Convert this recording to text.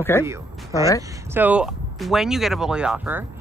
Okay. For you. All right. So when you get a BOLI offer,